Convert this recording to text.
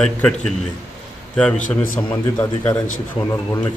Light cut केलेली आहे. त्या विषयी मी संबंधित अधिकाऱ्यांशी फोनवर बोलणं.